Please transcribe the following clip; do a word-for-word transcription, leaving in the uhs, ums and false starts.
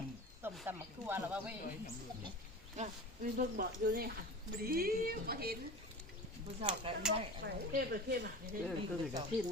ต้มตำมักทั่วแล้วว่าเว้ย มีเบิกบอกอยู่นี่ค่ะ บดีก็เห็น ผู้สาวกันไม่ เข้ไปเข้มา เออตัวนี้ก็